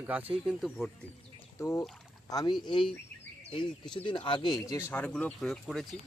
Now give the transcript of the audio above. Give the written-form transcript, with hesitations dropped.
গাছেই কিন্তু ভর্তি। তো আমি এই কিছুদিন আগেই যে সারগুলো প্রয়োগ করেছি।